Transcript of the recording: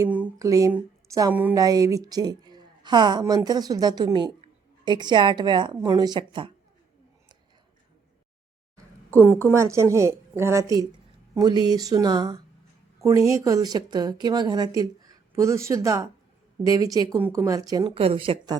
क्लीम चामुंडाये विच्चे हा मंत्रसुद्धा तुम्ही 108 वेळा म्हणू शकता. कुंकुमार्चन हे घरातील मुली, सुना कुणीही करू शकतं किंवा घरातील पुरुषसुद्धा देवीचे कुंकुमार्चन करू शकतात.